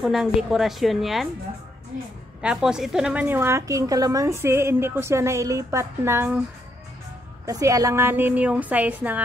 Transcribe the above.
Ko ng dekorasyon yan. Tapos ito naman yung aking kalamansi, hindi ko siya nailipat ng kasi alanganin yung size ng